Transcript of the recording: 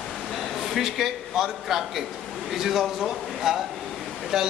Fish cake or crab cake, which is also Italian.